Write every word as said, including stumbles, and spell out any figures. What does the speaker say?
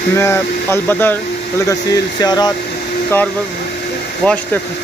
मैं Albadr अलगसील सियारात car wash.